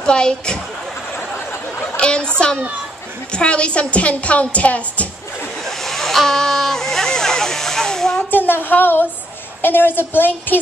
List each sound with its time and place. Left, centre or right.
0.0 s a woman's voice: centre
1.8 s chatter: centre
3.3 s a woman's voice: left
5.9 s a sound: centre
8.3 s a woman's voice: left